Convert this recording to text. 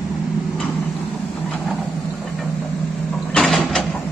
(no speech)